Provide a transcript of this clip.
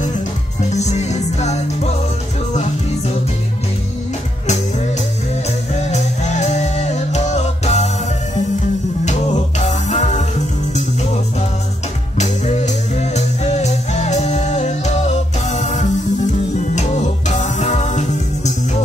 She's like bonjour,